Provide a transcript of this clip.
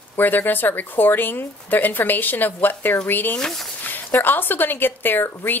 where they're going to start recording their information of what they're reading. They're also going to get their reading.